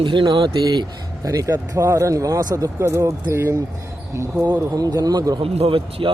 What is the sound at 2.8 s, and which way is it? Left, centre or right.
Speech, right.